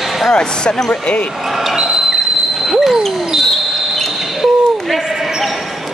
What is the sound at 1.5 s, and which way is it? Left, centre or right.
Basketball bounce, centre.